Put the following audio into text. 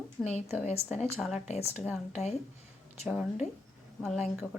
నెయ్యితో వేస్తేనే చాలా టేస్ట్గా ఉంటాయి. చూడండి, మళ్ళీ ఇంకొకటి.